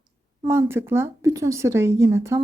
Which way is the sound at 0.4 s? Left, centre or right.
Centre.